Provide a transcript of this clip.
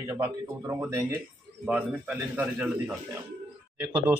ठीक है, बाकी कबूतरों को देंगे बाद में, पहले इनका रिजल्ट दिखाते हैं आपको। देखो दोस्तों।